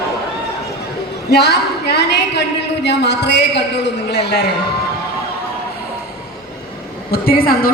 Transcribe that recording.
ഞാനേ കണ്ടുള്ളൂ, ഞാൻ മാത്രമേ കണ്ടുള്ളൂ നിങ്ങളെല്ലാവരും. ഒത്തിരി സന്തോഷം.